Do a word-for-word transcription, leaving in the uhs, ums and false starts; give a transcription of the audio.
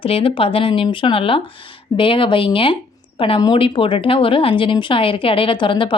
பத்துலேருந்து பதினஞ்சு நிமிஷம் நல்லா வேக வைங்க. இப்போ நான் மூடி போட்டுட்டேன். ஒரு அஞ்சு நிமிஷம் ஆயிருக்கு. இடையில திறந்து.